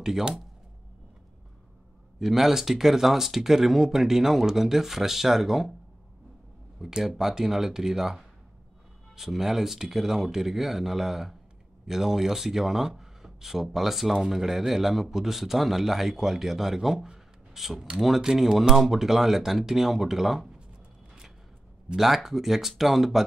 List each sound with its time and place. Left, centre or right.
2.1 s a man's voice: centre
6.8 s a man's voice: centre
18.3 s speech: right
18.8 s a man's voice: centre
21.9 s speech: centre